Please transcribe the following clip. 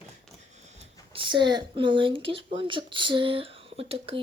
Це маленький спонжик, це отакий.